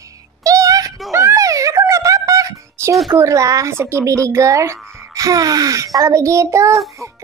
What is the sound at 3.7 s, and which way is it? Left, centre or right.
A woman's voice, right.